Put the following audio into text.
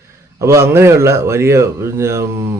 അപ്പോൾ അങ്ങനെയുള്ള വലിയ